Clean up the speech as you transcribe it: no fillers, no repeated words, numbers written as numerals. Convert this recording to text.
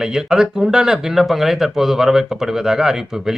நிலையில் அதற்கு உண்டான விண்ணப்பங்களை தற்போது வரவேற்கப்படுவதாக அறிவிப்பு.